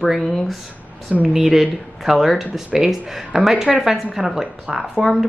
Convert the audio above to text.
Brings some needed color to the space. I might try to find some kind of like platform to